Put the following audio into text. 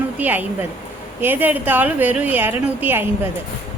250. எது எடுத்தாலும் வெறும் 250.